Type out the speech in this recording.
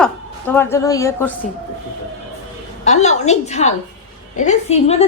তোমার জন্য ইয়ে করছি। আল্লাহ, অনেক ঝাল। এটা সিমরানের।